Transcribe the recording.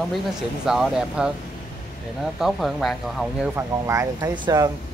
Không biết nó xịn sò đẹp hơn thì nó tốt hơn các bạn. Còn hầu như phần còn lại thì thấy sơn.